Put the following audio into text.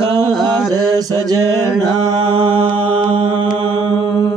सजना।